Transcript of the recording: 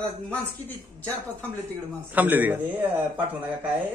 माणसं किती, चार पाच थांबले तिकडे माणसं. थांबले ते का? मध्ये पाठवू नका काय.